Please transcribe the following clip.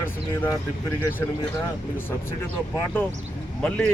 మీద, drip irrigation మీద మీకు సబ్సిడీతో పాటు మళ్ళీ.